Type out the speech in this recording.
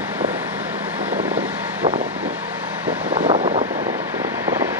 (no speech)